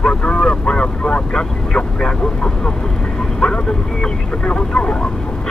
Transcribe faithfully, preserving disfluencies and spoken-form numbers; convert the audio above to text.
Fois deux, après un fois quatre, et tu refais un groupe comme ça. Voilà, Denis, je te fais le retour.